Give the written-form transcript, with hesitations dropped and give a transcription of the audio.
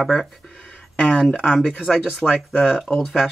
And because I just like the old-fashioned